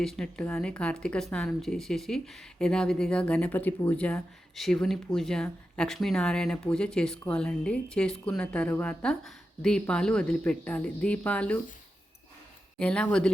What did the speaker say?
చేసినట్టుగానే కార్తీక స్నానం చేసేసి యథావిధిగా గణపతి పూజ, శివుని పూజ, లక్ష్మీనారాయణ పూజ చేసుకోవాలండి. చేసుకున్న తర్వాత దీపాలు వదిలిపెట్టాలి. దీపాలు ఎలా వదిలి